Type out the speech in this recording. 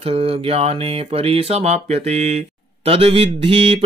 ज्ञाने परिसमाप्यते। तद्विद्धि।